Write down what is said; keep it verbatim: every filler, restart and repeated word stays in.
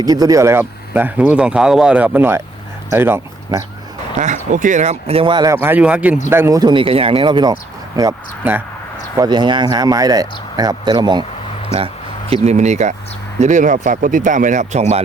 กินตัวเดียวเลยครับนะหนูต้องขาวก็ว่าเลยครับมันหน่อยนะพี่น้องนะ อ่ะโอเคนะครับยังว่าแล้วครับหาอยู่หากินได้หนูช่วงนี้ก็อย่างนี้เนาะพี่น้องนะครับนะ พอจะย่างหาไม้ได้นะครับแต่ละหมองนะคลิปนี้มันนี้ก็อย่าลืมนะครับฝากกดติดตามไว้นะครับช่องบาน